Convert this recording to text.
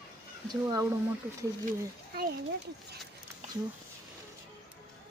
જો આવડું મોટું થઈ ગયું છે. જો.